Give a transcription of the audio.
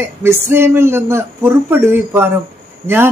മിസ്രയീമിൽ നിന്ന് പുറപ്പെടുവിപ്പാനും ഞാൻ